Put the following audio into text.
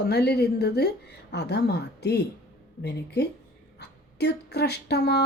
തോന്നലിരുന്നത് അത മാറ്റി ഇവനിക്ക് അത്യുത്കൃഷ്ടമായ.